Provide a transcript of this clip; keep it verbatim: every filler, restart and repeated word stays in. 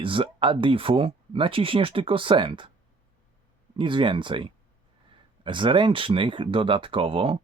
Z A D I F-u naciśniesz tylko send. Nic więcej. Z ręcznych dodatkowo.